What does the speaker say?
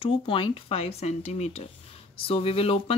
2.5 centimeter. So we will open